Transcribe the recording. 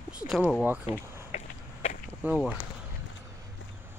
Most of the time I walk home. I don't know why.